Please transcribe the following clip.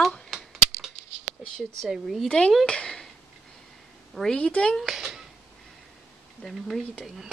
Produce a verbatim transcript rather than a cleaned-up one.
It should say reading, reading, then reading.